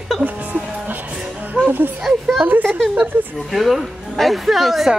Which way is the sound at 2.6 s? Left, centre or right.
Centre.